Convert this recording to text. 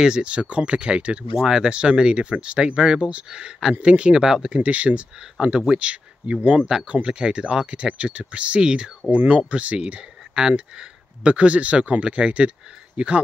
Is it so complicated? Why are there so many different state variables? And thinking about the conditions under which you want that complicated architecture to proceed or not proceed. And because it's so complicated, you can't